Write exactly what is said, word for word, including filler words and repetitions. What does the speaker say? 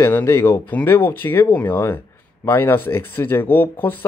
되는데 이거 분배 법칙 해보면 마이너스 x제곱 코사.